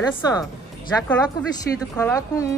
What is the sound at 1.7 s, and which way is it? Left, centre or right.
Speech, centre.